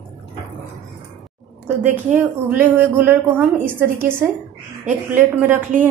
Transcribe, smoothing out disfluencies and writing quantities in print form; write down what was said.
तो देखिए उबले हुए गुल्लर को हम इस तरीके से एक प्लेट में रख लिए।